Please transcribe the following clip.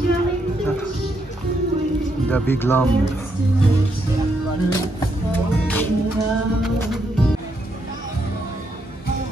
The Big Lamb.